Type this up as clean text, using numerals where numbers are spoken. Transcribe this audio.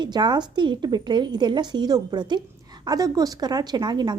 ಜಾಸ್ತಿ ಇಟ್ಟುಬಿಟ್ರೆ ಇದೆಲ್ಲ ಸೀದೋಗ್ಬಿಡುತ್ತೆ. ಅದಕ್ಕೋಸ್ಕರ ಚೆನ್ನಾಗಿ ನಾವು.